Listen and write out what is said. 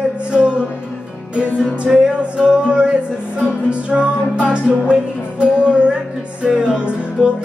Or is it tales, or is it something strong boxed away for record sales? Well,